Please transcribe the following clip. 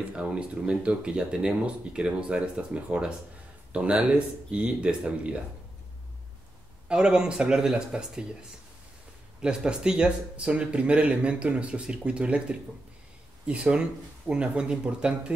A un instrumento que ya tenemos y queremos dar estas mejoras tonales y de estabilidad. Ahora vamos a hablar de las pastillas. Las pastillas son el primer elemento en nuestro circuito eléctrico y son una fuente importante.